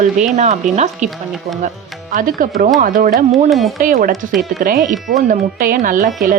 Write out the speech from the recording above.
வேணாம் அப்படின்னா ஸ்கிப் பண்ணிக்கோங்க. அதுக்கப்புறம் அதோட 3 முட்டையை உடச்சி சேர்த்துக்கிறேன். இப்போது இந்த முட்டையை நல்லா கிளறி.